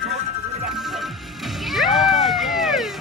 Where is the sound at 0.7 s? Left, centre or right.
Centre.